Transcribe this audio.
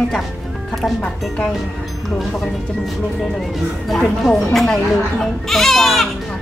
จับ cotton bud ใกล้ๆนะคะล้วงเข้าไปในจมูกลูกได้เลย มันเป็นโพรงข้างในลึกไม่กว้างนะคะ